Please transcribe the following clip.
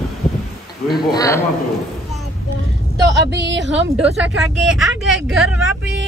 तो अभी हम डोसा खा के आ गए घर वापिस।